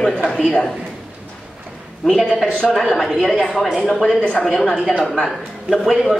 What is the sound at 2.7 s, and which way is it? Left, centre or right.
Speech, centre.